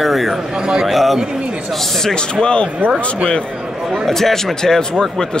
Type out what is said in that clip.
Barrier. Right. 612 works with attachment tabs, work with the